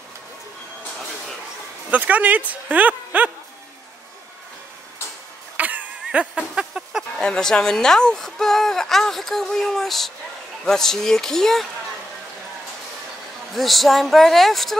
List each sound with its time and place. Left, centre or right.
1.9 s speech: centre
5.6 s a sound: centre
7.2 s speech: centre
13.6 s speech: centre